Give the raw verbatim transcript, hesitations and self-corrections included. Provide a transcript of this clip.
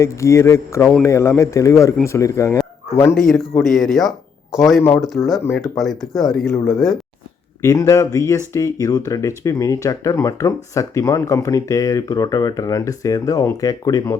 கீரு, crown எல்லாமே தெளிவாக இருக்குன்னு சொல்லியிருக்காங்க. வண்டி இருக்கக்கூடிய ஏரியா கோவை மாவட்டத்தில் உள்ள மேட்டுப்பாளையத்துக்கு அருகில் உள்ளது. இந்த விஎஸ்டி இருபத்தி ரெண்டு HP mini tractor மற்றும் சக்திமான் கம்பெனி தயாரிப்பு ரோட்டோவேட்டர் ரெண்டு சேர்ந்து அவங்க கேட்கக்கூடிய மொத்த.